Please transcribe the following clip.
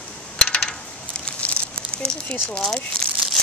Here's the fuselage.